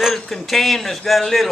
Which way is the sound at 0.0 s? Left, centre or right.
Centre.